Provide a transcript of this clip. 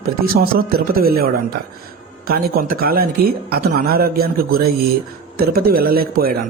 ప్రతి సంవత్సరం తిరుపతి వెళ్ళేవాడంట. కానీ కొంతకాలానికి అతను అనారోగ్యానికి గురయ్యి తిరుపతి వెళ్ళలేకపోయాడంట.